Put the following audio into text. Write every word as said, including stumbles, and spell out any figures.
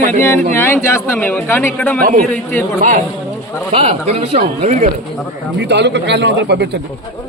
అది ఆయనకు న్యాయం చేస్తాం మేము, కానీ ఇక్కడ మరి మీరు ఇది చేయకూడదు. సార్, చిన్న విషయం నవీన్ గారు, మీ తాలూకా కాలనీ అందరూ పంపించండి.